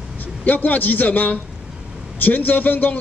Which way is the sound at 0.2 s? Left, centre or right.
Left.